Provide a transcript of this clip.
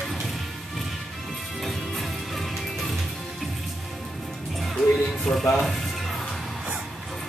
Waiting for bath.